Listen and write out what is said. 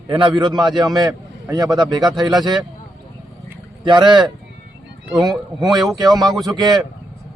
એના વિરોધમાં આજે અમે અહીંયા બધા ભેગા થયેલા છે. ત્યારે હું એવું કહેવા માગું છું કે